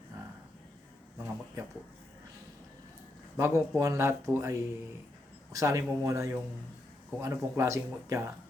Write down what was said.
Mga mutya po. Bago po ang lahat po ay usalin mo muna yung kung ano pong klaseng mutya.